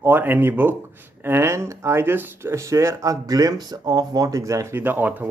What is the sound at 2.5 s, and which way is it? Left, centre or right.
Speech, right.